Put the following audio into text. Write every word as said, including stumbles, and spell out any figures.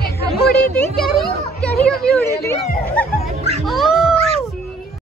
उड़ी थी, कह रही कह रही अभी उड़ी थी। ओह।